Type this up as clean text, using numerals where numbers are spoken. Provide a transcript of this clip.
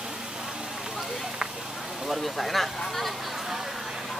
Luar biasa enak.